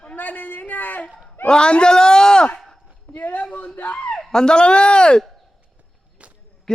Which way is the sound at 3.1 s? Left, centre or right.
Left.